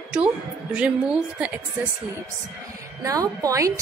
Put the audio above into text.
To remove the excess leaves. Now point